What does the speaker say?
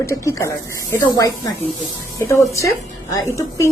এটা কি কালার? এটা হোয়াইট না কিন্তু, এটা হচ্ছে একটু পিঙ্ক।